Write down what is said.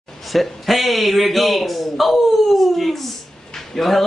셋. Hey, we're Geeks. Oh, Geeks. Yo, hello.